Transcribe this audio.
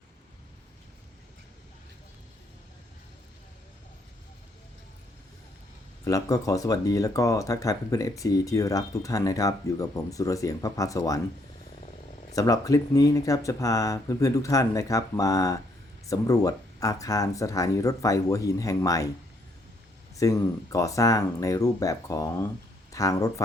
ครับก็ขอสวัสดีแล้วก็ทักทายเพื่อนๆ FC ที่รักทุกท่านนะครับ อยู่กับผมสุรเสียงพระพาสวรรค์ สำหรับคลิปนี้นะครับจะพาเพื่อนๆทุกท่านนะครับ มาสำรวจอาคารสถานีรถไฟหัวหินแห่งใหม่ ซึ่งก่อสร้างในรูปแบบของทางรถไฟ